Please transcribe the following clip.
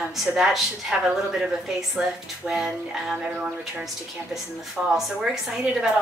So that should have a little bit of a facelift when everyone returns to campus in the fall. So we're excited about